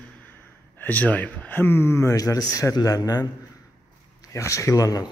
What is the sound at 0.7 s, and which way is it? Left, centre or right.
Speech, left.